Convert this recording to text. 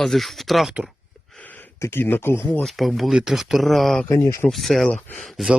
Залазиш в трактор. Такі на колгоспах були трактора, звісно, в селах.